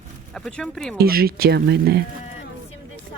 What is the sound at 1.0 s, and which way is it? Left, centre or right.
Speech, right.